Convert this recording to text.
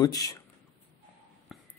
3.